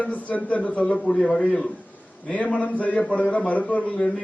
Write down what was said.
Strength என்று சொல்லக்கூடிய வகையில் நியமனம் செய்யப்படுகிற மருத்துவர்கள் எண்ணிக்கை.